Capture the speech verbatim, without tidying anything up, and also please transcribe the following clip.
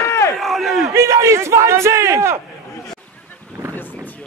Wieder die zwanzig!